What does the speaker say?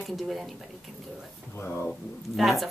Can do it, anybody can do it. Well, That's a